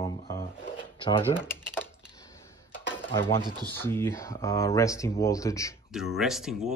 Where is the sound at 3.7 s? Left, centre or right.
Centre.